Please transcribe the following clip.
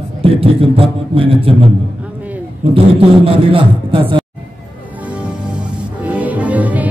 Didi Kempot Manajemen. Untuk itu marilah kita.